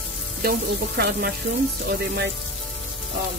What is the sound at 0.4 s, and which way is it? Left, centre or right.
Speech, right.